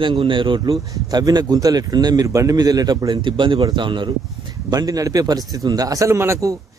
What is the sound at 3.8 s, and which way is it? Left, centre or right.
Speech, right.